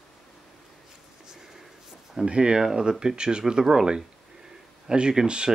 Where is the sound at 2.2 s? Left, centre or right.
Right.